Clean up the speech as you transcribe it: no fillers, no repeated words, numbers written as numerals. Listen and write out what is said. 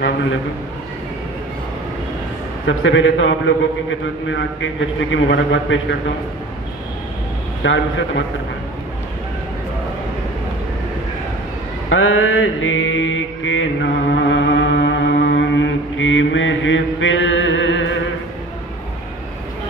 सबसे पहले तो आप लोगों की खिदमत में आज के जश्न की मुबारकबाद पेश करता हूँ। चार मिसरा समाप्त करता हूँ। अली के नाम की महफिल।